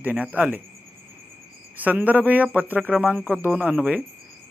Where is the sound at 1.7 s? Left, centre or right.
Right.